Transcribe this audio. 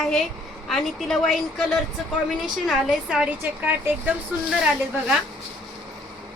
आहे आणि तिला वाईन कलरचं कॉम्बिनेशन आलंय. साडीचे काठ एकदम सुंदर आले बघा.